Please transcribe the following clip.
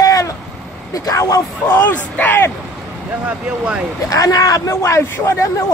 Because we're full stead. You have your wife. And I have my wife. Show them my